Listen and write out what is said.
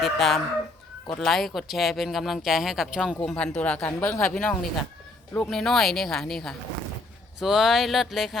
ติดตาม กดไลค์กดแชร์เป็นกำลังใจให้กับช่องคุมพันตุลาการเบิ้งค่ะพี่น้องนี่ค่ะ ลูกน้อยๆนี่ค่ะนี่ค่ะ สวยเลิศเลยค่ะ